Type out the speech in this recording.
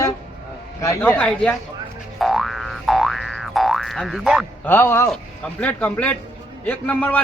Idea. સમજી ગયા ને? હાવ હાવ. કમ્પ્લીટ કમ્પ્લીટ, એક નંબર.